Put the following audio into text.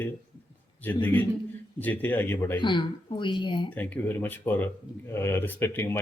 जिंदगी जीते, आगे बढ़ाइए। हाँ, वही है। Thank you very much for respecting my.